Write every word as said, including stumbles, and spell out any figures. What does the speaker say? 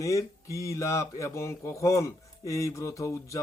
কি লাভ এবং কখন এই ব্রত উদযাপন।